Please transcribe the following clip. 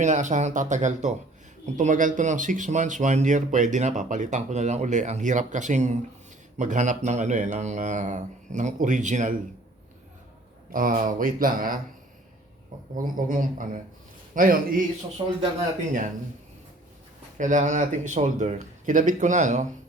Inaasahan tatagal to. Kung tumagal to ng 6 months, 1 year, pwede na, papalitan ko na lang uli. Ang hirap kasing maghanap ng ano eh, ng original. Wait lang ah. Wag mong ano. Ngayon, i-solder natin 'yan. Kailangan natin i-solder. Kinabit ko na, no?